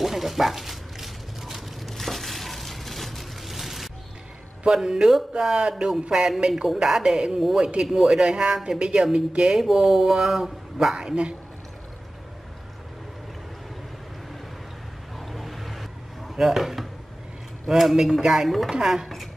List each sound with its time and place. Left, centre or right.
0.0 s a sound: centre
4.6 s a woman's voice: centre
9.6 s speech: centre
11.0 s a woman's voice: right
15.1 s a sound: centre
17.6 s speech: centre
18.7 s speech: centre